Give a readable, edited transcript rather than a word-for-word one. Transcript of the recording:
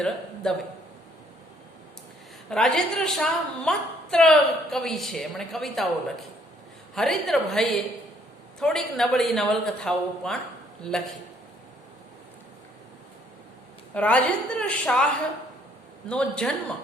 દવે. રાજેન્દ્ર શાહ માત્ર કવિ છે, એમણે કવિતાઓ લખી. હરીન્દ્રભાઈએ થોડીક નબળી નવલકથાઓ પણ લખી. રાજેન્દ્ર શાહનો જન્મ.